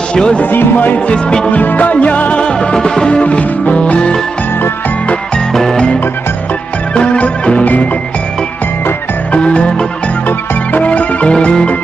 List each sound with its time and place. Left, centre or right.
0.1 s speech: centre
0.5 s speech: left
0.9 s music: left
1.5 s music: left
5.5 s music: centre
6.9 s music: left
7.6 s music: left
9.3 s music: left
10.2 s music: left